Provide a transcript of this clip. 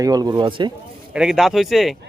শাহিওয়াল গরু আছে। এটা কি দাঁত হয়েছে?